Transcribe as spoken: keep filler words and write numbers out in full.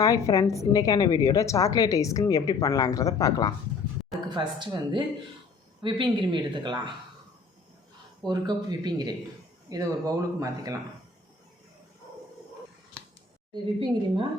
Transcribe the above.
Hi friends, இன்றைக்கான வீடியோட chocolate ice cream எப்படி பண்ணலாங்கிறத பார்க்கலாம். அதுக்கு ஃபஸ்ட்டு வந்து விப்பிங் க்ரீம் எடுத்துக்கலாம். ஒரு cup whipping cream, இதை ஒரு பவுலுக்கு மாற்றிக்கலாம். விப்பிங் க்ரீமை.